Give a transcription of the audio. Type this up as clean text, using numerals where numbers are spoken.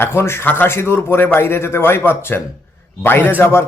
এখন শাখা সিঁদুর পরে বাইরে যেতে ভয় পাচ্ছেন, বাইরে যাবার।